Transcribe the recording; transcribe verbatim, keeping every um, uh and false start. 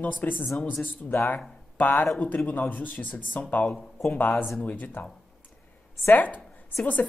Nós precisamos estudar para o Tribunal de Justiça de São Paulo com base no edital. Certo? Se você